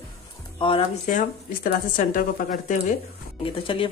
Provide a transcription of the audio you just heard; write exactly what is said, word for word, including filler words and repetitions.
और अब इसे हम इस तरह से सेंटर को पकड़ते हुए तो चलिए।